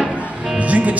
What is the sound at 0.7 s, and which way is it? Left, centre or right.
Music, right.